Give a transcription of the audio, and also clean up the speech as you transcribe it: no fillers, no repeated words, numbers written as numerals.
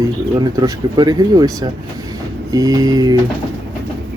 Вони трошки перегрілися і.